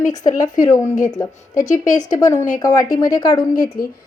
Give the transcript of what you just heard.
मिक्सरला फिरवून घेतलं. त्याची पेस्ट बनवून एका वाटीमध्ये काढून घेतली.